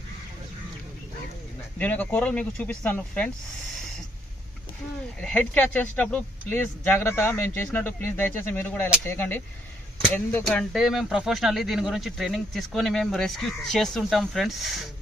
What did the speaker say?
దీని యొక్క కూరలు మీకు చూపిస్తాను friends. Head catch చేసేటప్పుడు ప్లీజ్ జాగ్రత్త, మేము చేసినట్టు ప్లీజ్ దయచేసి మీరు కూడా ఇలా చేయకండి. ఎందుకంటే మేము ప్రొఫెషనల్లీ దీని గురించి ట్రైనింగ్ తీసుకొని మేము రెస్క్యూ చేస్తుంటాం ఫ్రెండ్స్.